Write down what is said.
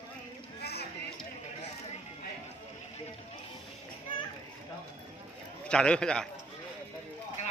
Cara ya.